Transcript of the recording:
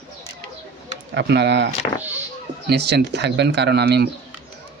আপনারা নিশ্চিন্ত থাকবেন, কারণ আমি।